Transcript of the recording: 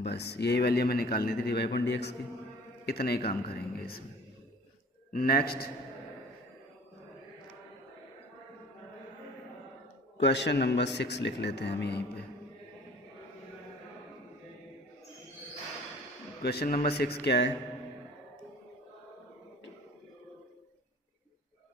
बस यही वैल्यू हमें निकालनी थी dy upon dx की, इतना ही काम करेंगे इसमें। Next question number 6 लिख लेते हैं हम यहीं पे। क्वेश्चन नंबर 6 क्या है?